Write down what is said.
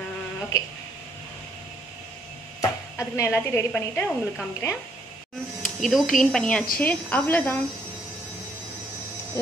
Okay, அதுக்கு நான் எல்லாத்தையும் ரெடி பண்ணிவிட்டு உங்களுக்கு காமிக்கிறேன். இதுவும் க்ளீன் பண்ணியாச்சு, அவ்வளோதான்.